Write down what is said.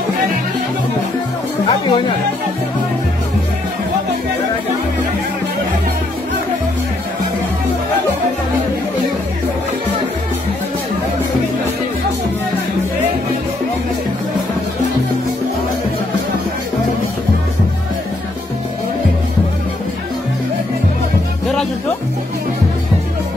De rajil to?